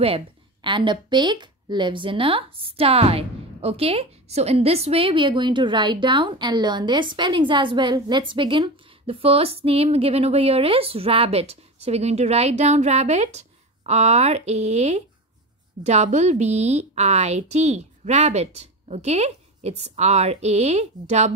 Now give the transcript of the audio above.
Web. And a pig lives in a sty. Okay, so in this way we are going to write down and learn their spellings as well. Let's begin. The first name given over here is rabbit. So we're going to write down rabbit. R-A-B-B-I-T, rabbit. Okay, it's R-A-B-B-I-T.